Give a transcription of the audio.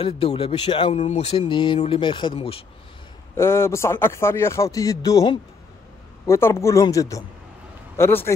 للدولة باش يعاونوا المسنين واللي ما يخدموش. بصح الأكثرية خاوتي يدوهم ويطربقوا لهم جدهم الرزق.